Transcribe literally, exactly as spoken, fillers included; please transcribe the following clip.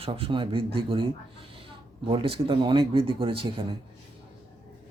সবসময় বৃদ্ধি করি। ভোল্টেজ কিন্তু আমি অনেক বৃদ্ধি করেছি এখানে।